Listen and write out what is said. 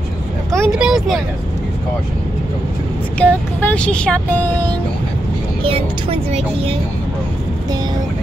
Going to Bill's now. Let's go grocery shopping. And the twins right here. They're